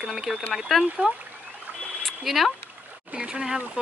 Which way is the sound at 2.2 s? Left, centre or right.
Centre.